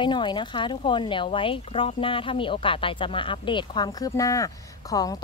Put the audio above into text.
หน่อยนะคะทุกคนเดี๋ยวไว้รอบหน้าถ้ามีโอกาสต่ายจะมาอัปเดตความคืบหน้าของ